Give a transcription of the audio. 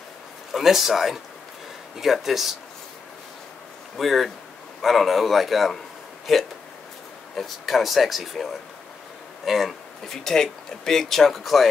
On this side, you got this weird, I don't know, like hip. It's kind of sexy feeling. And if you take a big chunk of clay